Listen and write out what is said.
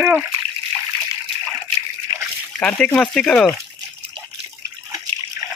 कार्तिक मस्ती करो।